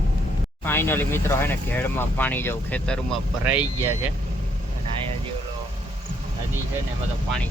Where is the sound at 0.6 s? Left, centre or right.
Centre.